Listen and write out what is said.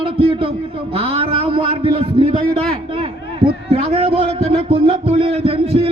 നടത്തിയിട്ടും 6-ാം വാർഡിലെ സ്മിതയുടെ അതേപോലെ തന്നെ കുന്നത്തുള്ളിയിലെ ജംഷീല.